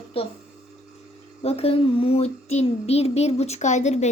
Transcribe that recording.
Bakın Muhittin 1-1,5 aydır.